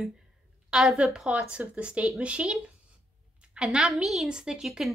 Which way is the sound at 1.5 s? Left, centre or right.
Centre.